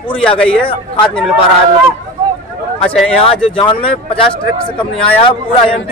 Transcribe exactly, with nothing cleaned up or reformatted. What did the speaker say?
पूरी आ गई है, खाद नहीं मिल पा रहा है बिल्कुल। अच्छा, यहाँ जो जान में पचास ट्रक से कम नहीं आया, पूरा एम पी।